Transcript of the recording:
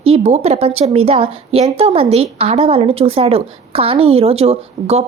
ఈ భూప్రపంచం మీద ఎంతోమంది ఆడవాళ్ళను చూశాడు. కానీ ఈరోజు గొప్ప.